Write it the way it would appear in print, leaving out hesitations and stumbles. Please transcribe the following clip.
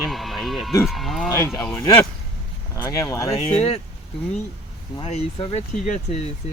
মানাইবে, দূর, আমি যাবো না, আমাকে মানাইবে। আরে সে তুমি তোমার এইসবে ঠিক আছে সে।